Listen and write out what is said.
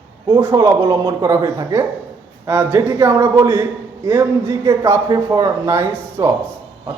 কৌশল অবলম্বন করা হয়ে থাকে, যেটিকে আমরা বলি MGK cafe for nice chops.